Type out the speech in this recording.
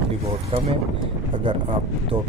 बहुत कम है। अगर आप दो।